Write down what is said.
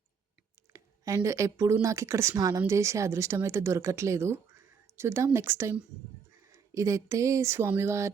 And ఎప్పుడు నాకు ఇక్కడ స్నానం చేసే అదృష్టం అయితే దొరకట్లేదు. చూద్దాం నెక్స్ట్ టైం. ఇదైతే స్వామివారి.